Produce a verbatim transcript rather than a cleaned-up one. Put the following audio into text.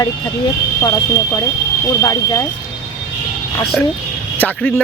বাড়ি থাকিয়ে পড়াশুনো করে, ওর বাড়ি যায় আসে। চাকরির।